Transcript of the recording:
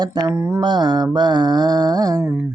Tambaba.